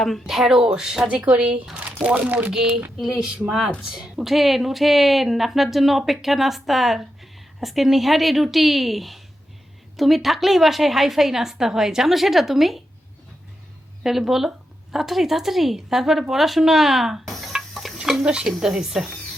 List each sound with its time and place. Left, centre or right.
0.0 s a woman's voice: centre
1.0 s speech: right
2.5 s a woman's voice: centre
14.0 s a woman's voice: centre
17.6 s a sound: centre
17.9 s a woman's voice: centre